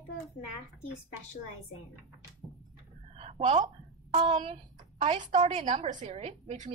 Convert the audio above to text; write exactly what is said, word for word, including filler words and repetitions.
Of math do you specialize in? Well, um, I study number theory, which means